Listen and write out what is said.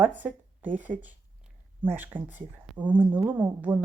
20 тисяч мешканців. В минулому воно